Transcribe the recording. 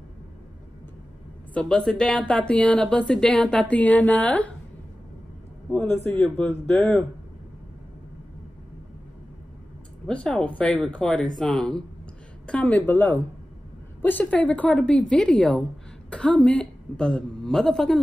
So bust it down, Thotiana. Bust it down, Thotiana. I want to see you bust down. What's your favorite Cardi song? Comment below. What's your favorite Cardi B video? Comment below motherfucking.